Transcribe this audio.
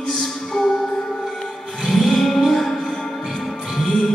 Испуг, время.